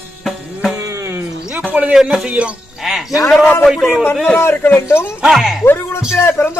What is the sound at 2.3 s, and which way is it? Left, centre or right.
Speech, centre.